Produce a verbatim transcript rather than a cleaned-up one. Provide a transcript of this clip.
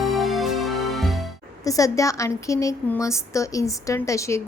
तर सध्या आणखीन एक मस्त इन्स्टंट अशी एक.